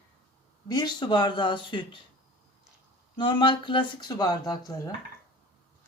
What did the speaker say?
1 su bardağı süt. Normal klasik su bardakları.